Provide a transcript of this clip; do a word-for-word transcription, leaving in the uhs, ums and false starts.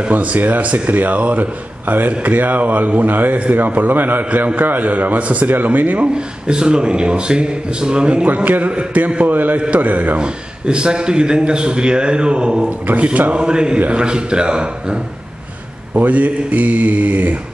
Considerarse criador, haber criado alguna vez, digamos, por lo menos haber criado un caballo, digamos, ¿eso sería lo mínimo? Eso es lo mínimo, sí, eso es lo mínimo. En cualquier tiempo de la historia, digamos. Exacto, y que tenga su criadero con registrado, su nombre y registrado, ¿no? Oye, y